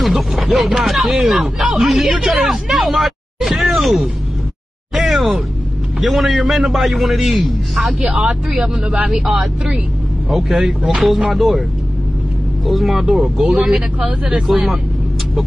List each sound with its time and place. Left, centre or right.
0.0 s speech: centre
4.9 s a sound: centre
5.9 s speech: centre
8.3 s speech: centre
9.1 s speech: centre
12.6 s speech: centre
13.7 s speech: right
14.5 s speech: centre